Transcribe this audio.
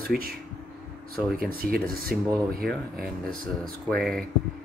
Switch. So you can see here there's a symbol over here and there's a square.